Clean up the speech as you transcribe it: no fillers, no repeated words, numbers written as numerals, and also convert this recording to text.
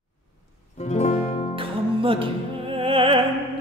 Come again.